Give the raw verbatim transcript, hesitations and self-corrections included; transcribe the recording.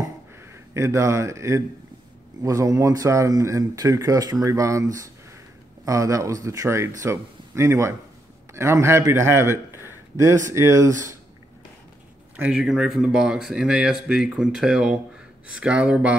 It, uh, it was on one side and, and two custom rebinds. Uh, that was the trade. So anyway, and I'm happy to have it. This is, as you can read from the box, N A S B Quentel Skyler Biles.